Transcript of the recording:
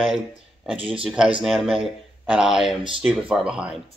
and Jujutsu Kaisen anime, and I am stupid far behind.